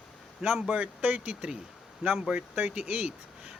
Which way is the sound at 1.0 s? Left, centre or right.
Right.